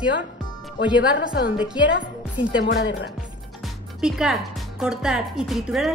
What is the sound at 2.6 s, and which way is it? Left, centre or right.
Speech, left.